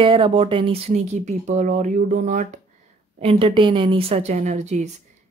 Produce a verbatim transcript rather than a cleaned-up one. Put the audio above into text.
Care about any sneaky people, or you do not entertain any such energies.